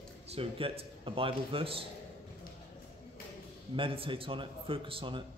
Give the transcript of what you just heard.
So get a Bible verse, meditate on it, focus on it.